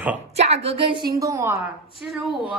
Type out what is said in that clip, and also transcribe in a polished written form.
价格更心动啊，75。